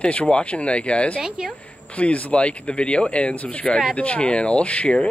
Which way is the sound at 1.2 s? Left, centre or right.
Centre.